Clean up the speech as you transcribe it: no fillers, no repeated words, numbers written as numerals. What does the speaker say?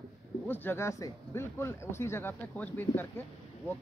उस जगह से बिल्कुल उसी जगह पे खोजबीन करके वो।